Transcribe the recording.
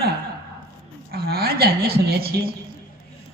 হ্যাঁ, জানি, শুনেছি।